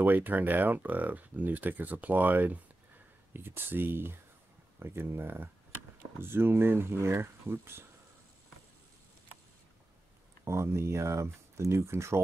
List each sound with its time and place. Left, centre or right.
0.0 s speech: right
10.4 s speech: right